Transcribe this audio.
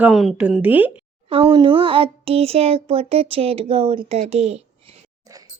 ఉంటుంది. అవును, అది తీసేయకపోతే చేదుగా ఉంటుంది.